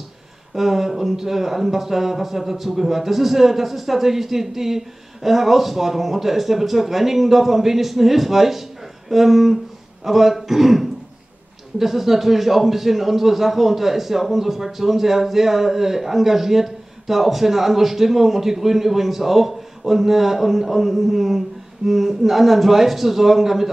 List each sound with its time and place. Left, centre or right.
0.6 s a man's voice: centre